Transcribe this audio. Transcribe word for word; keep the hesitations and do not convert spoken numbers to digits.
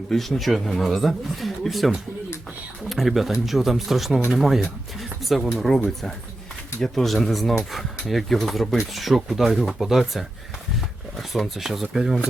Більш нічого не треба, да? І все. Ребята, нічого там страшного немає. Все воно робиться. Я теж не знав, як його зробити, що, куди його податися. Сонце зараз опять вам.